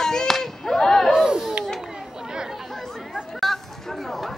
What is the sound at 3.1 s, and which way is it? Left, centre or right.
Chatter, centre.